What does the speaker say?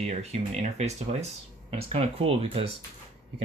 or human interface device. And it's kind of cool because you can